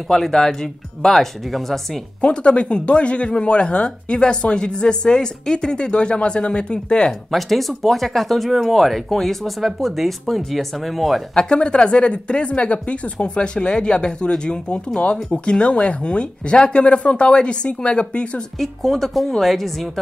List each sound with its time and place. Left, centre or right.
0.1 s speech: centre
2.2 s speech: left
7.2 s speech: centre
11.3 s speech: centre
18.6 s speech: centre